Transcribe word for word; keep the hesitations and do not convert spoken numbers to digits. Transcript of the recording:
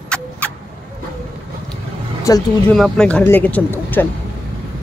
चल तुझे मैं अपने घर लेके चलता हूँ, चल।